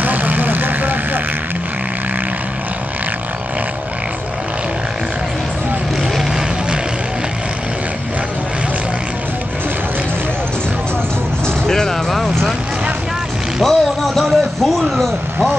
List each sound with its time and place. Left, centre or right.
0.0 s vehicle: right
11.4 s music: centre
13.7 s a sound: centre